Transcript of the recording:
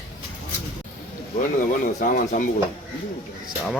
வேணுங்க வேணுங்க சாமான் சம்புக்குளம். சாமான்.